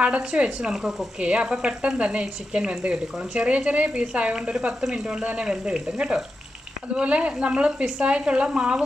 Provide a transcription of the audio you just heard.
അടച്ചു വെച്ച് നമുക്ക് കുക്ക് ചെയ്യാം. അപ്പോൾ പെട്ടെന്ന് തന്നെ ഈ ചിക്കൻ വെന്ത് കിട്ടിക്കോളും. ചെറിയ ചെറിയ പീസായതുകൊണ്ട് ഒരു 10 മിനിറ്റ് കൊണ്ട് തന്നെ വെന്ത് കിട്ടും കേട്ടോ. അതുപോലെ നമ്മൾ പിസ്സായ്ക്കുള്ള മാവ്.